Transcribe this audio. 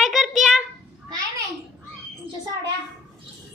काय करते? काय नाही, तुमच्या साड्या.